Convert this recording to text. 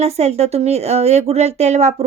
नसेल तर तुम्ही रेग्युलर तेल वापरू.